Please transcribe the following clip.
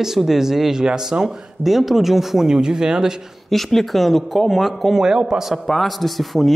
O desejo e a ação dentro de um funil de vendas, explicando como é o passo a passo desse funil.